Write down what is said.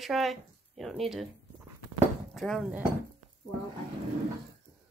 Try. You don't need to drown that. Well, I.